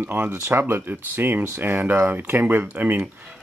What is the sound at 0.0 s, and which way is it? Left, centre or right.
Speech, right.